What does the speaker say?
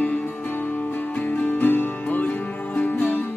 Hogy majdnem.